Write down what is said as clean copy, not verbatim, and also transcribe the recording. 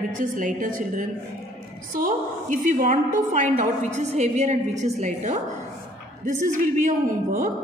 Which is lighter, children? So if you want to find out which is heavier and which is lighter, this will be your homework.